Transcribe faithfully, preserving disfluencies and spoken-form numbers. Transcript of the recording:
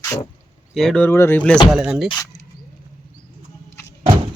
ఏ door కూడా replace కాలేదండి.